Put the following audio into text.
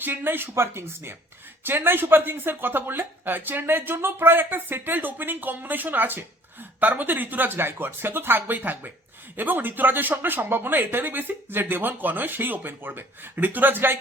Chennai super Kings নিয়ে। Chennai super Kings এর কথা বললে চেন্নাইয়ের জন্য প্রায় একটা settled opening combination আছে। তার মধ্যে ঋতুরাজ গায়কোয়াড় সে তো থাকবেই থাকবে, এবং ঋতুরাজের সঙ্গে সম্ভাবনা এটারই বেশি যে ডেভন কনওয়ে সেই ওপেন করবে। ঋতুরাজ।